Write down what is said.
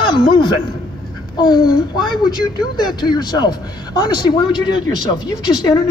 I'm moving. Oh, why would you do that to yourself? Honestly, why would you do that to yourself? You've just entered